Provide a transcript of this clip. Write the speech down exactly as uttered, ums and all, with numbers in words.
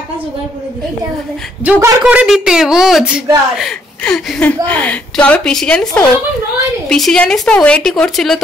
জোগাড় করে দিতে বোঝ। তবে পিসি জানিস তো, পিসি জানিস তো ওয়েটই করছিল।